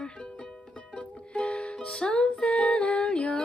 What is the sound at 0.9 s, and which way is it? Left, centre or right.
Music, left.